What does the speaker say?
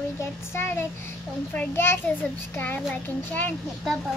We get started, don't forget to subscribe, like, and share, and hit the bell.